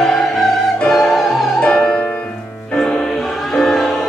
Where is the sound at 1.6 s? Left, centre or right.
Centre.